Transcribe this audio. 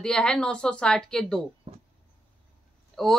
दिया है 960 के दो। और।